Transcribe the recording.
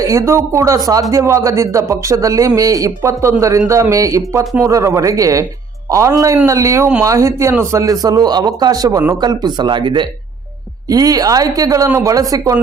ಇದು ಕೂಡ ಸಾಧ್ಯವಾಗದಿದ್ದ ಪಕ್ಷದಲ್ಲಿ ಮೇ 21ರಿಂದ ಮೇ 23ರವರೆಗೆ ಆನ್ಲೈನ್ನಲ್ಲಿಯೂ ಮಾಹಿತಿಯನ್ನು ಸಲ್ಲಿಸಲು ಅವಕಾಶವನ್ನು ಕಲ್ಪಿಸಲಾಗಿದೆ. ಈ ಆಯ್ಕೆಗಳನ್ನು ಬಳಸಿಕೊಂಡು.